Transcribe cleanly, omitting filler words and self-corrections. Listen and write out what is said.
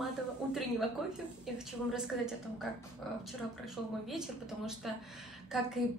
Утреннего кофе. Я хочу вам рассказать о том, как вчера прошел мой вечер, потому что, как и